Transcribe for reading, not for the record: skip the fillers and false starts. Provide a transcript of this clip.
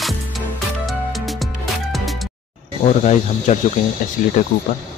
और गाइस हम चढ़ चुके हैं एस्केलेटर के ऊपर।